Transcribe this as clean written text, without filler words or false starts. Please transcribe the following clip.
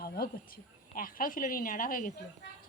ধাউ ধাউ করছে, একটাও ছিল নি, ন্যাড়া হয়ে গেছিলো।